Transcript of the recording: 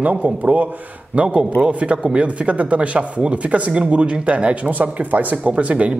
Não comprou, não comprou, fica com medo, fica tentando achar fundo, fica seguindo guru de internet, não sabe o que faz, você compra, você vende.